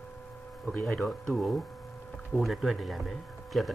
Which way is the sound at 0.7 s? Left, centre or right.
Centre.